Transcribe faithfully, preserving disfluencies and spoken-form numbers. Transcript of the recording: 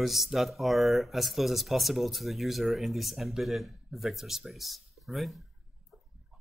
That are as close as possible to the user in this embedded vector space, right?